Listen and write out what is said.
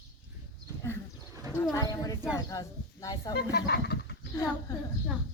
ตายังไม่ได้จ่ายเขาลายซ่อง เรา